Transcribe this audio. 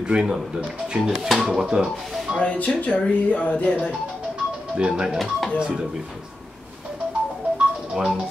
Drain the change the water. I change every day and night. Day and night, huh? Yeah. See the weight first. 1.